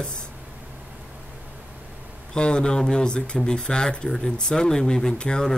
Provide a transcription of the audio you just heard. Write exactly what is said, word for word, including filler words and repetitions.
polynomials that can be factored, and suddenly we've encountered